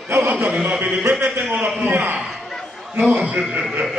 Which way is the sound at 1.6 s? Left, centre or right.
Right.